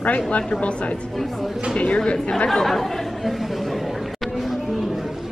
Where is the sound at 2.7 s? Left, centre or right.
Centre.